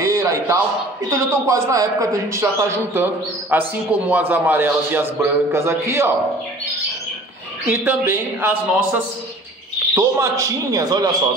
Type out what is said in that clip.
E tal. Então já estão quase na época que a gente já tá juntando, assim como as amarelas e as brancas aqui, ó. E também as nossas tomatinhas, olha só.